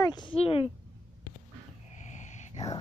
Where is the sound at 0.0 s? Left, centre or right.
Centre.